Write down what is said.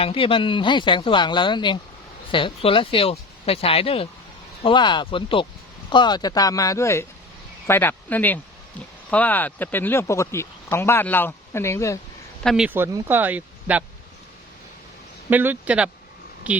งที่มันให้แสงสว่างเรานั่นเอง โซลาร์เซลล์ไฟฉายเด้อเพราะว่าฝนตกก็จะตามมาด้วย ไฟดับนั่นเอง เพราะว่าจะเป็นเรื่องปกติของบ้านเรานั่นเองเรื่องถ้ามีฝนก็ดับ ไม่รู้จะดับกี่